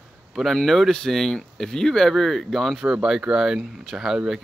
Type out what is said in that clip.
But I'm noticing, if you've ever gone for a bike ride, which I highly